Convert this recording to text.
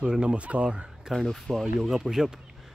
Surya Namaskar kind of yoga push-up.